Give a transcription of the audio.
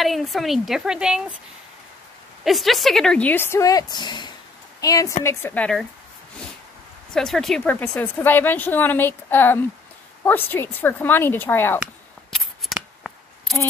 Adding so many different things is just to get her used to it and to mix it better. So it's for two purposes, because I eventually want to make horse treats for Kamani to try out.